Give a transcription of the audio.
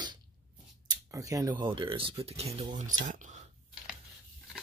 Our candle holders. Put the candle on top.